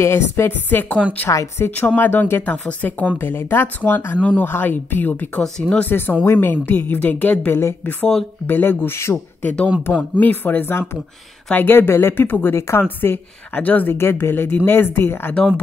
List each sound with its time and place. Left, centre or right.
0.0 s a woman's voice: left
0.5 s speech: left
1.6 s a woman's voice: left
2.0 s speech: left
3.2 s speech: left
4.2 s speech: left
5.4 s speech: centre
5.9 s speech: left
9.4 s speech: left
12.5 s a woman's voice: left
12.8 s speech: left
13.6 s speech: left
13.9 s speech: left